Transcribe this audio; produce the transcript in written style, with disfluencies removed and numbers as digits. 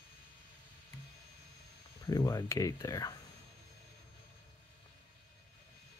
Pretty wide gate there.